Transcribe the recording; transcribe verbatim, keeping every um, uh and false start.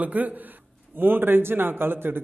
உங்களுக்கு மூன்றரை இன்ச்சு நான் கழுத்து எடுக்கிறேன்.